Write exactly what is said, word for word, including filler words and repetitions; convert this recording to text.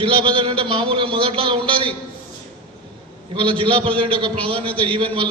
జిల్లా ప్రెసిడెంట్ అంటే మామూలుగా మొదట్లాగా ఉండదు. ఇవాళ జిల్లా ప్రెసిడెంట్ యొక్క ప్రాధాన్యత ఈవెన్ వాళ్ళు.